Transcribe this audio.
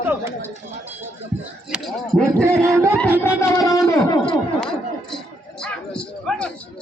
వచ్చే round 12వ round.